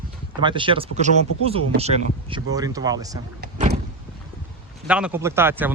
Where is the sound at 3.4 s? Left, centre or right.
Right.